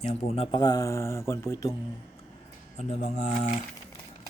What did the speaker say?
Yan po, napaka kuan po itong ano mga.